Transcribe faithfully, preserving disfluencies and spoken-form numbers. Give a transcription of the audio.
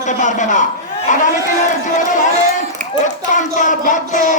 পারবে না। আগামী দিনের যুবদল হবে অত্যন্ত ভদ্র।